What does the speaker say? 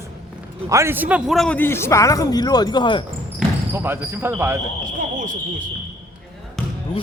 아니, 심판 보라고. 니 씨발 안 하면 일로 와. 니가 해. 그건 맞아. 심판을 봐야 돼. 심판 보고 있어, 보고 있어.